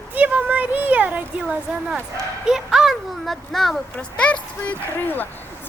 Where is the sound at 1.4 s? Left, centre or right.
Centre.